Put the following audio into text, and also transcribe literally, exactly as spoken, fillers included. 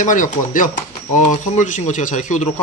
세 마리 갖고 왔는데요. 어, 선물 주신 거 제가 잘 키우도록.